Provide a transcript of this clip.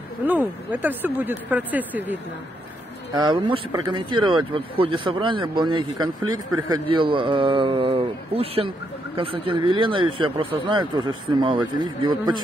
Ну, это все будет в процессе видно. А вы можете прокомментировать, вот в ходе собрания был некий конфликт, приходил Пущин Константин Виленович, я просто знаю, тоже снимал эти митинги. Вот.